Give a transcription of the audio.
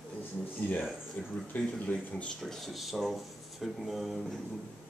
Isn't Yeah, it repeatedly constricts itself.